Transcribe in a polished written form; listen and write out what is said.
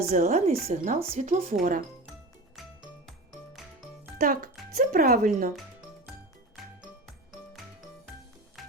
Зелений сигнал світлофора. Так, це правильно.